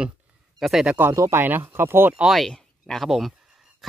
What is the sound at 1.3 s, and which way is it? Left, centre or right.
Speech, right.